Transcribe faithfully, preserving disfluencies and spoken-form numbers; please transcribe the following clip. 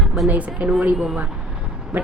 બનાવી શકીએ, ડુંગળી પૌવા.